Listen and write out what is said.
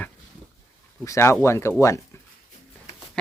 ลูกสาวอ้วนก็อ้วน